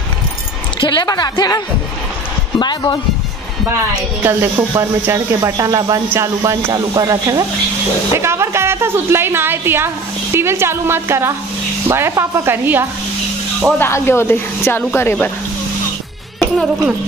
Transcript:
खेले बर आथे ना, बाय बोल। बाय। कल देखो ऊपर में चढ़ के बटन ला बंद चालू बंद चालू करत हे। ते काबर करत हस उतलाई ना आए तिया, टीवी ल चालू मत करा, बड़े पापा करही आ। ओ दा आगे ओ दे चालू करे बर। रुक ना, रुक ना।